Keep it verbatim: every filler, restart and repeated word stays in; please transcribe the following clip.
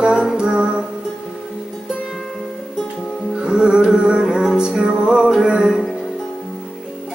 간다. 흐르는 세월에.